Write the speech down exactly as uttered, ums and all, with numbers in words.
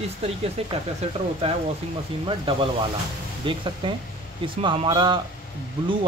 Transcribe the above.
इस तरीके से कैपेसिटर होता है वॉशिंग मशीन में डबल वाला, देख सकते हैं। इसमें हमारा ब्लू।